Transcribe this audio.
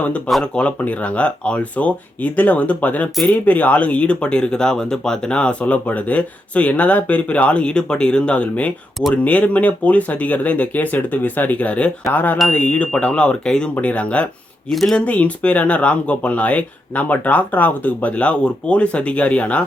வந்து பார்த்தீங்கன்னா கொலை பண்ணிடுறாங்க. ஆல்சோ இதில் வந்து பார்த்தீங்கன்னா பெரிய பெரிய ஆளுங்க ஈடுபட்டு இருக்குதா வந்து பார்த்தீங்கன்னா சொல்லப்படுது. ஸோ என்னதான் பெரிய பெரிய ஆளுங்க ஈடுபட்டு இருந்தாலுமே ஒரு நேர்மையான போலீஸ் அதிகாரி தான் இந்த கேஸ் எடுத்து விசாரிக்கிறாரு. யாரெல்லாம் அதில் ஈடுபட்டாங்களோ அவர் கைதும் பண்ணிடுறாங்க. இதுலேருந்து இன்ஸ்பயர் ஆன ராம் கோபால் நாயக் நம்ம டாக்டர் ஆகிறதுக்கு பதிலாக ஒரு போலீஸ் அதிகாரியானா.